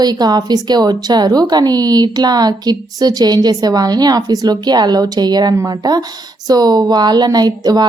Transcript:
ఇక ఆఫీస్కే వచ్చారు. కానీ ఇట్లా కిట్స్ చేంజ్ చేసే వాళ్ళని ఆఫీస్లోకి అలౌ చేయరనమాట. సో వాళ్ళనైతే.